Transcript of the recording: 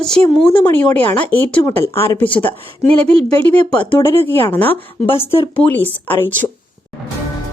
3 മണിയോടെയാണ് ഏറ്റുമുട്ടൽ ആരംഭിച്ചത്. നിലവിൽ വെടിവെപ്പ് തുടരുകയാണെന്ന് ബസ്തർ പോലീസ് അറിയിച്ചു.